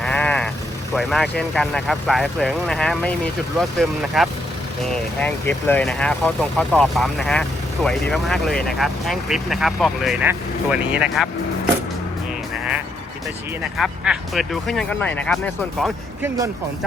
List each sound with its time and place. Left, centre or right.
0.0 s sheep: centre
0.9 s speech: centre
13.7 s speech: centre
15.8 s speech: centre